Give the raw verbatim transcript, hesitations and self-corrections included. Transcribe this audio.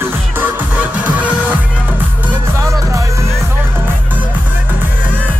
Du kommst auch noch drauf.